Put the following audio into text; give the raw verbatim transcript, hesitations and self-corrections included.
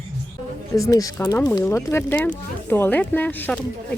Знижка на мило тверде, туалетне шарм.